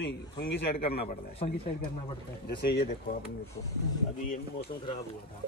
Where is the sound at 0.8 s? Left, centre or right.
Centre.